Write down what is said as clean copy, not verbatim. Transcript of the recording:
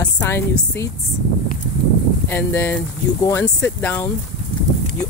Assign you seats, and then you go and sit down. You